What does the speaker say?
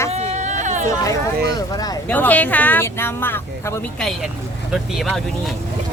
อาจจะเซอร์ไพรส์ cover ก็ได้ โอเคครับ เวียดนามมากถ้าบ่มีไก่อันดนตรีมาเอาอยู่นี่